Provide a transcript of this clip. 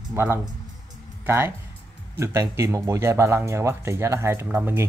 Ba lăng cái được tặng kèm một bộ dây ba lăng nha các bác, trị giá là 250.000.